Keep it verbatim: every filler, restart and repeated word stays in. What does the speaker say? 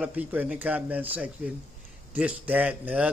Of people in the comment section, this, that, and the other.